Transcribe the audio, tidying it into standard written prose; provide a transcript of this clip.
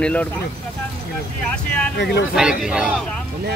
ఆశయాలు.